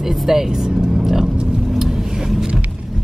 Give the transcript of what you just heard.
It stays. So.